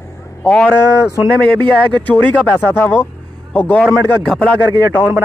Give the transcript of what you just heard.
और सुनने में ये भी आया कि चोरी का पैसा था वो, और गवर्नमेंट का घपला करके ये टाउन बना।